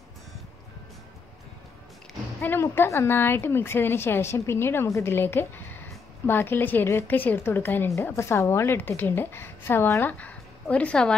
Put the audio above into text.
അങ്ങനെ മുട്ട നന്നായിട്ട് മിക്സ് ചെയ്തതിന് ശേഷം പിന്നീട് നമുക്കിതിലേക്ക് ബാക്കിയുള്ള ചേരുവയൊക്കെ ചേർത്ത് കൊടുക്കാനുണ്ട്. അപ്പോൾ സവാള എടുത്തിട്ടുണ്ട്. ഒരു സവാള.